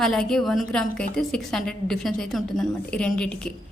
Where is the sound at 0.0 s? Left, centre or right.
Centre.